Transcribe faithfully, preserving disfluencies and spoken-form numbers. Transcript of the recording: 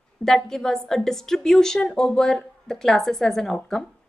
that give us a distribution over the classes as an outcome.